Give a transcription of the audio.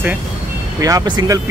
तो यहाँ पे सिंगल।